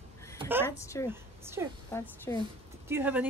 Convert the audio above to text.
That's true. It's true. That's true. Do you have any